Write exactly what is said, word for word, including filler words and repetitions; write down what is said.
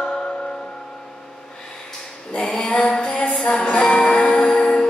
내 앞에서만.